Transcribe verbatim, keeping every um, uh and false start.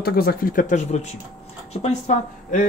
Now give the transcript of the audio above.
Tego za chwilkę też wrócimy. Proszę Państwa,